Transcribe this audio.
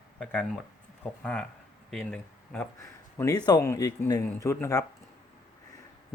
ประกันหมด 65 ปีหนึ่งนะครับ วันนี้ส่งอีกหนึ่งชุดนะครับ